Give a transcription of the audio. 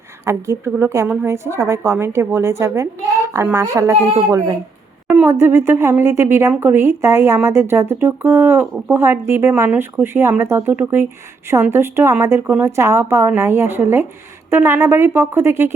আর গিফটগুলো কেমন হয়েছে সবাই কমেন্টে বলে যাবেন, আর মাশাআল্লাহ কিন্তু বলবেন। মধ্যবিত্ত ফ্যামিলিতে বিরাম করি, তাই আমাদের যতটুকু উপহার দিবে মানুষ খুশি, আমরা ততটুকুই সন্তুষ্ট। আমাদের কোনো চাওয়া পাওয়া নাই আসলে। তো নানাবাড়ির পক্ষ থেকে।